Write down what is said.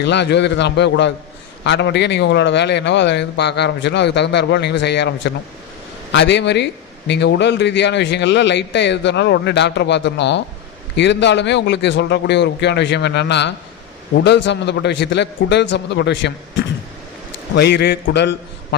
ஜோதிடத்தை நம்பவே கூடாது. ஆட்டோமேட்டிக்காக நீங்கள் உங்களோட வேலை என்னவோ அதை வந்து பார்க்க ஆரம்பிச்சிடணும். அதுக்கு தகுந்தாற்போல் நீங்களும் செய்ய ஆரம்பிச்சிடணும். அதே மாதிரி நீங்கள் உடல் ரீதியான விஷயங்களில் லைட்டாக எது தோணாலும் உடனே டாக்டரை பார்த்துடணும். இருந்தாலுமே உங்களுக்கு சொல்கிறக்கூடிய ஒரு முக்கியமான விஷயம் என்னென்னா, உடல் சம்மந்தப்பட்ட விஷயத்தில் குடல் சம்மந்தப்பட்ட விஷயம், வயிறு, குடல்,